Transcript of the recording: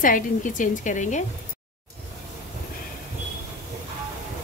Side इनकी change करेंगे।